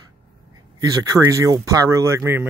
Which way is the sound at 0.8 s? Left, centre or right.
Right.